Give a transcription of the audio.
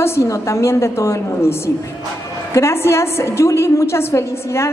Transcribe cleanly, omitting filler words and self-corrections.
Sino también de todo el municipio. Gracias, Yuli, muchas felicidades.